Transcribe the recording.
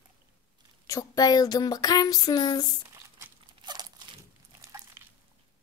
Çok bayıldım. Bakar mısınız?